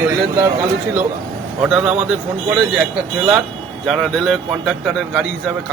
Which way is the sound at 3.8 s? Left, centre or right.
Centre.